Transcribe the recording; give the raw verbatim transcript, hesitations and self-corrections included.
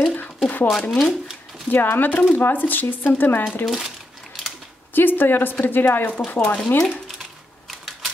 У формі діаметром двадцять шість сантиметрів. Тісто я розподіляю по формі.